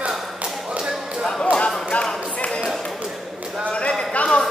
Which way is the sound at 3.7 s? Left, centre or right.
Left.